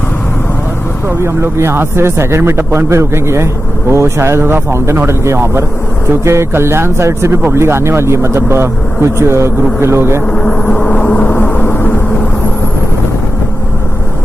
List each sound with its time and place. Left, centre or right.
1.0 s a man's voice: right
10.2 s speech: centre
11.2 s vehicle: left